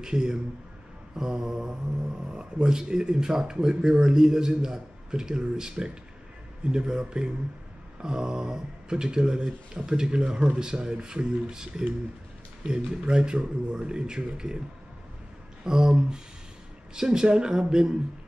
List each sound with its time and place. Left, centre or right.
0.0 s speech: centre
15.6 s speech: centre